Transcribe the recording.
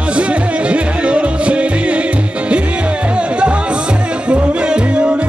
Jedino se nije da se promijenio.